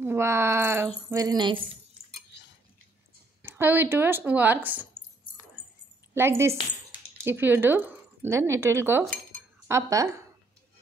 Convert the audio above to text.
Wow, very nice. How it works? Like this. If you do, then it will go up.